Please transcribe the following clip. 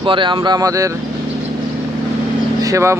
পরে আমরা আমাদের সেবা।